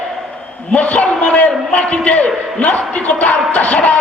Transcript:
মুসলমানের মাটিতে নাস্তিকতার চাষাবাদ।